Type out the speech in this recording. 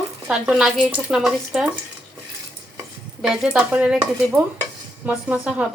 তার জন্য আগে এই শুকনা মরিচটা ভেজে তারপরে রেখে দেব, মশমশা হবে।